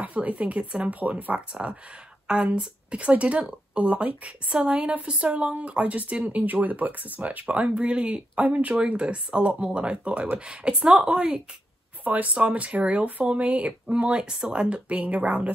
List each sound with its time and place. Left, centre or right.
0.0 s speech: right
12.0 s speech: right
12.4 s speech: right